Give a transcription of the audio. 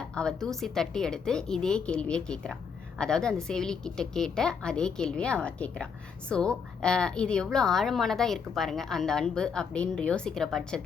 அவள் தூசி தட்டி எடுத்து இதே கேள்வியை கேட்குறான். அதாவது அந்த செவிலி கிட்ட கேட்ட அதே கேள்வியை அவள் கேட்குறான். ஸோ இது எவ்வளோ ஆழமானதாக இருக்குது பாருங்கள் அந்த அன்பு அப்படின்னு யோசிக்கிற பட்சத்தில்.